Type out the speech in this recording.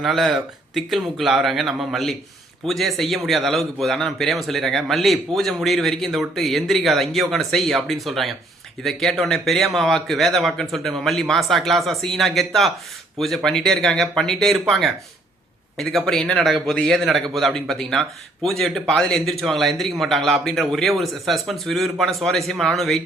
அதனால திக்கல் முக்கல் ஆகுறாங்க நம்ம மல்லி. பூஜையை செய்ய முடியாத அளவுக்கு போகுது. ஆனால் நம்ம பெரியம்மா சொல்லிடுறாங்க, மல்லி பூஜை முடியிற வரைக்கும் இந்த விட்டு எந்திரிக்காத, இங்கேயே உட்காந்து செய் அப்படின்னு சொல்றாங்க. இதை கேட்டோடனே பெரியம்மா வாக்கு வேத வாக்குன்னு சொல்லிட்டு நம்ம மல்லி மாசா கிளாஸா சீனா கெத்தா பூஜை பண்ணிட்டே இருக்காங்க, பண்ணிட்டே இருப்பாங்க. இதுக்கப்புறம் என்ன நடக்க போகுது, ஏது நடக்க போகுது அப்படின்னு பார்த்தீங்கன்னா, பூஜை விட்டு பாதியில் எந்திரிச்சுவாங்களா எந்திரிக்க மாட்டாங்களா அப்படின்ற ஒரே ஒரு சஸ்பென்ஸ், விறுவிறுப்பான சுவாரஸ்யம். நானும் வெயிட்.